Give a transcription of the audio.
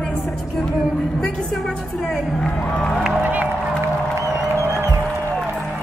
In such a good mood. Thank you so much for today.